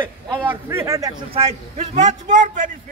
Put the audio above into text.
Our free hand exercise is much more beneficial.